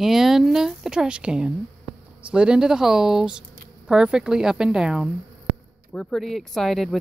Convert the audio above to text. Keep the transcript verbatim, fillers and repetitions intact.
In the trash can, slid into the holes, perfectly up and down. We're pretty excited with